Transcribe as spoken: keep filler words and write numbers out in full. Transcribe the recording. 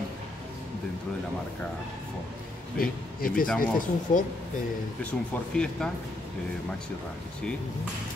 Dentro de la marca Ford, ¿sí? Bien, este, es, este es un Ford. Eh... Es un Ford Fiesta eh, Maxi Rally, ¿sí? Uh-huh.